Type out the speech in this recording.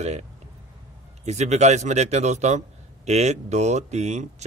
रहे। इसी प्रकार इसमें देखते हैं दोस्तों हम 1 2 3।